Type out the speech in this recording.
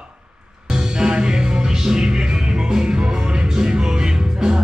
나의 무의식은 몸부림치고 있다.